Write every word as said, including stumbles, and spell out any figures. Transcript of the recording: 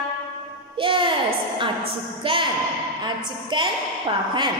Yes, അച്ചിക്കൻ. അച്ചിക്കൻ പഹൻ.